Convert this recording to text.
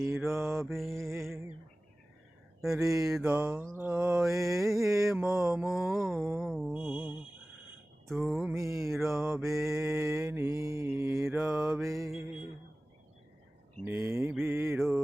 নীরবে হৃদয়ে মম, তুমি রবে নীরবে নিবিড়।